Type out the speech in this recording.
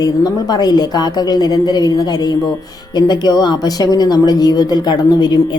നമ്മൾ പറയില്ലേ, കാക്കകൾ നിരന്തരം ഇരുന്ന് കരയുമ്പോൾ എന്തൊക്കെയോ അപശകുനം നമ്മുടെ ജീവിതത്തിൽ കടന്നു വരും.